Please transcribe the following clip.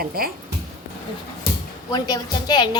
ಅಂತೆ. 1 ಟೇಬಲ್ ಚಮಚ ಎಣ್ಣೆ.